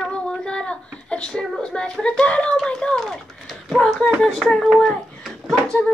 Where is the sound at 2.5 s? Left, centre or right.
Centre.